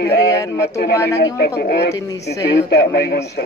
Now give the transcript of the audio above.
Harian, matuman ang imong pagbuot dinhi sa yuta mayon sa